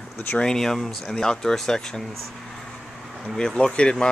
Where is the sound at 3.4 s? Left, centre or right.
Centre.